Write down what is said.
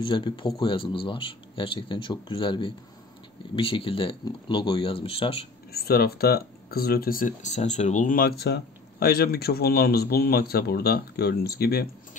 Güzel bir Poco yazımız var. Gerçekten çok güzel bir şekilde logoyu yazmışlar. Üst tarafta kızılötesi sensörü bulunmakta. Ayrıca mikrofonlarımız bulunmakta burada gördüğünüz gibi.